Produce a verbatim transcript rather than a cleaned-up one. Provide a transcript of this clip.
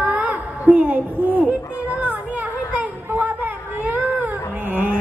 มีอะไรพี่ พี่ตีแล้วเหรอเนี่ยให้แต่งตัวแบบเนี้ย แหม